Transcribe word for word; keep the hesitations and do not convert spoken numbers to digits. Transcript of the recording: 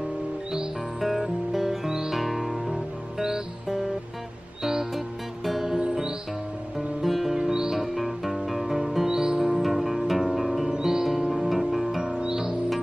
(no speech)